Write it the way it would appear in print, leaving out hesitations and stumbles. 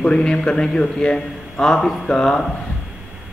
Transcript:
को रीनेम करने की होती है। आप इसका।